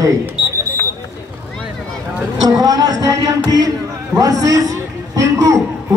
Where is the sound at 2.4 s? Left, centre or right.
Right.